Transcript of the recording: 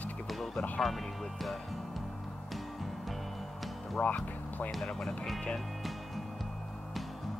Just to give a little bit of harmony with the rock plane that I'm going to paint in.